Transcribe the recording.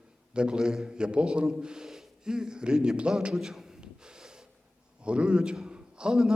Деколи є похорон, і рідні плачуть, горюють, але